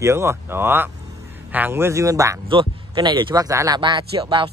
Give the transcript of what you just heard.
Tiếng rồi. Đó. Hàng nguyên zin nguyên bản rồi. Cái này để cho bác giá là 3 triệu bao.